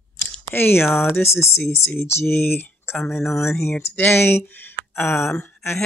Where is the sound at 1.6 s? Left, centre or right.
Left.